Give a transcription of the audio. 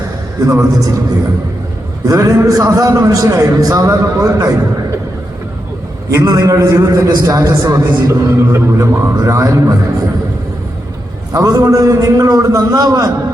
ഇന്ന് വർദ്ധിച്ചിരിക്കുകയാണ്. ഇതുവരെ നിങ്ങൾ സാധാരണ മനുഷ്യനായിരുന്നു, സാധാരണ പൗരനായിരുന്നു. ഇന്ന് നിങ്ങളുടെ ജീവിതത്തിന്റെ സ്റ്റാറ്റസ് വർദ്ധിച്ചിരിക്കുന്നു. നിങ്ങളൊരു ഉലമാണ്, ഒരാലിമായിരിക്കുകയാണ്. അപ്പോൾ അതുകൊണ്ട് നിങ്ങളോട് നന്നാവാൻ.